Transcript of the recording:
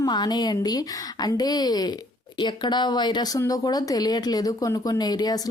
మానేయండి. అంటే ఎక్కడ వైరస్ ఉందో కూడా తెలియట్లేదు కొన్ని కొన్ని ఏరియాస్.